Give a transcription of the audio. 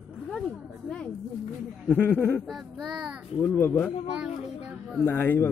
ବାବା। ବୋଲ ବାବା। ନାହିଁ।